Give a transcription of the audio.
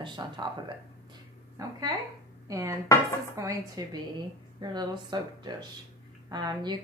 On top of it. Okay, and this is going to be your little soap dish. You